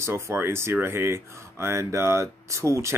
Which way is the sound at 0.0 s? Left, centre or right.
Right.